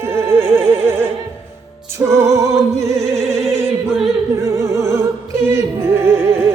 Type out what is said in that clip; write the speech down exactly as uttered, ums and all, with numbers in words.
때 주님을 느끼네.